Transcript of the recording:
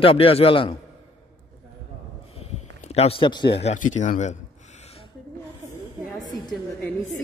Top there as well, now. They have steps there, they have seating and well. They are seating any.